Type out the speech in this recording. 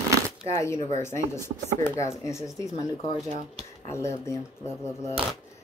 God, universe, angels, spirit guides, ancestors. These are my new cards, y'all. I love them. Love, love, love.